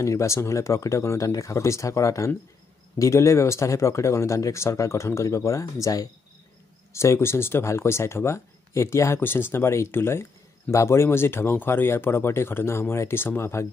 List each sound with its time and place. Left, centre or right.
0.0 s speech: left